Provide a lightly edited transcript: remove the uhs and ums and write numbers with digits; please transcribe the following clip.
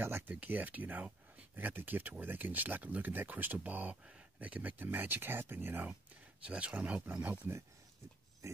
Got like the gift, you know. They got the gift to where they can just like look at that crystal ball and they can make the magic happen, you know. So that's what I'm hoping. I'm hoping that.